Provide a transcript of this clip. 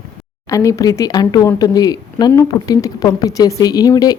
అని ప్రీతి అంటూ ఉంటుంది. నన్ను పుట్టింటికి పంపించేసి ఈవిడే.